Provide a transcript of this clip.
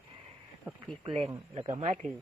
บักพริกแล้ง แล้วก็มาถืก